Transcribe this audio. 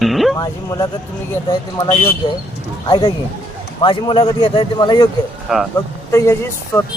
माझी मुलाखत तुम्ही घेताय ते मला योग्य आहे. ऐका की, माझी मुलाखत घेताय ते मला योग्य आहे. फक्त ह्याची.